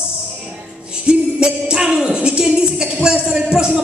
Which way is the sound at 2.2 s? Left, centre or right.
Centre.